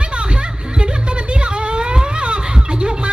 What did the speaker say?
ไม่บอกฮะเดี๋ยวนี้ทำตัวแบบนี้ละอ๋อ อายุมา